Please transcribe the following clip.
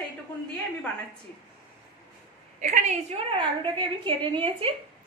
সেইটুকুন দিয়ে আমি বানাচ্ছি। এখানে এঁচোড় আর আলুটাকে আমি কেটে নিয়েছি।